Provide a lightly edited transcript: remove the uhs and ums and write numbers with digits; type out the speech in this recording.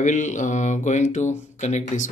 I will going to connect this.